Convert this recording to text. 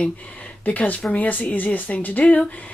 Because for me it's the easiest thing to do.